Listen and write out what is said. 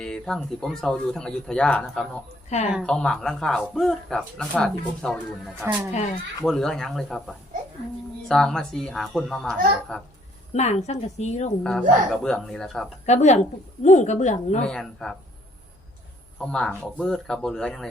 ทั้งที่ผมเซาอยู่ทั้งอยุธยานะครับเนาะ ค่ะ เขาหมั่งหลังคาออกเบิดครับหลังคาที่ผมเซาอยู่นี่นะครับ ค่ะ ค่ะ บ่เหลือหยังเลยครับบัดสร้างมาสี่หาคนมาหมั่งเลยครับ หม่างสังกะสีลง ครับหมั่งกระเบื้องนี่แหละครับ กระเบื้องมุ่งกระเบื้องเนาะ แม่นครับ เขาหมั่งออกเบิดครับบ่เหลือหยังเลย